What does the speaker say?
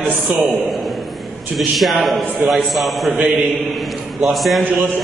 The soul to the shadows that I saw pervading Los Angeles.